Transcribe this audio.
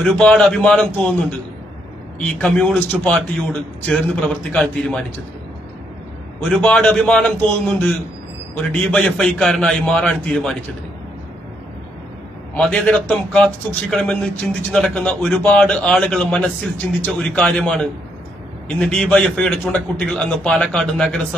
ഒരുപാട് അഭിമാനം തോന്നുന്നുണ്ട് ഈ കമ്മ്യൂണിസ്റ്റ് പാർട്ടിയോട് ചേർന്ന് പ്രവർത്തിക്കാൻ തീരുമാനിച്ചത്. ഒരുപാട് അഭിമാനം തോന്നുന്നുണ്ട് ഒരു ഡിവൈഎഫ്ഐക്കാരനായി മാറാൻ തീരുമാനിച്ചതിന്. മതേതരത്വം കാത്തു സൂക്ഷിക്കണമെന്ന് ചിന്തിച്ചു നടക്കുന്ന ഒരുപാട് ആളുകൾ മനസ്സിൽ ചിന്തിച്ച ഒരു കാര്യമാണ് ഇന്ന് ഡിവൈഎഫ്ഐയുടെ ചുണക്കുട്ടികൾ അങ്ങ് പാലക്കാട് നഗരസഭ.